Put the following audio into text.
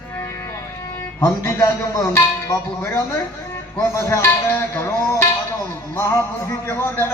સમજી જાજો બાપુ, બરાબર? કોઈ પછી આપણે ઘણો આ તો મહાપુરુષ કેવા બેઠા.